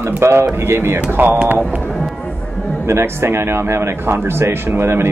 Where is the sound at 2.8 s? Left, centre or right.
Right.